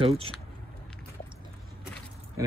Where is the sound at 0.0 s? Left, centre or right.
Right.